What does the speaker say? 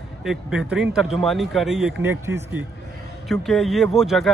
एक बेहतरीन तर्जुमानी कर रही है एक नेक चीज़ की, क्योंकि ये वो जगह।